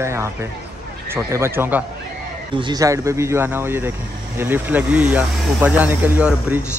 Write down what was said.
है यहाँ पे छोटे बच्चों का। दूसरी साइड पे भी जो है ना वो ये देखें, ये लिफ्ट लगी हुई है ऊपर जाने के लिए और ब्रिज।